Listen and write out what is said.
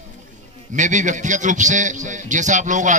मैं भी व्यक्तिगत रूप से जैसा आप लोगों का।